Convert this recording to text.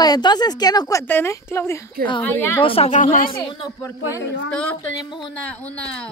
Entonces, ¿quién nos cuenta, Claudia? Ah, vos sacás más. Uno, porque todos tenemos una.